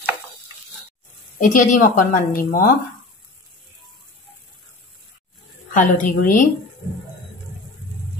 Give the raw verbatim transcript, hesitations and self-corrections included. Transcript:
এতিয়া দিম অকণমান নিমখ, হালধি গুড়ি।